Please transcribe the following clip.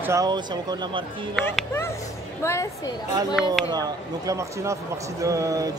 Ciao, siamo con la Martina. Buonasera. Allora, donc la Martina fait partie du